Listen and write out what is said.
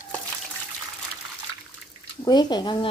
Quyết thì Ngân.